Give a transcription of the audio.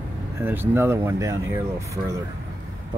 And there's another one down here a little further.